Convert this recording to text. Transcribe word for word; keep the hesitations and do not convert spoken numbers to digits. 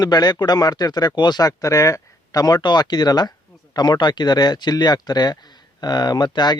ಬೆಳೆ ಕೂಡ ಮಾಡ್ತಿರ್ತಾರೆ, ಕೋಸ್ ಹಾಕ್ತಾರೆ, ಟೊಮೊಟೊ ಹಾಕಿದಿರಲ್ಲ, ಟೊಮೊಟೊ ಹಾಕಿದ್ದಾರೆ, ಚಿಲ್ಲಿ ಹಾಕ್ತಾರೆ, ಆ, ಮತ್ತೆ ಹಾಗೆ.